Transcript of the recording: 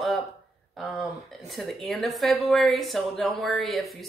Up to the end of February, so don't worry if you